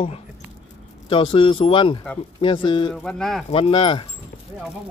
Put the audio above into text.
เจ้าซื้อสุวรรณ ครับ เมียซื้อ วันหน้า วันหน้า เอามา